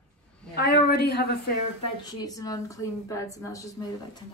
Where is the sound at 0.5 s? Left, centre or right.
Left.